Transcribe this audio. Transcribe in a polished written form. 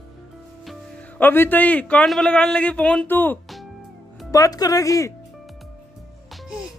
अभी तो ही कान में लगाने लगी फोन, तू बात करेगी।